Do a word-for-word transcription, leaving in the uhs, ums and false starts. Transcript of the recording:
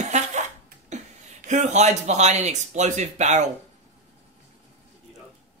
Who hides behind an explosive barrel? He does.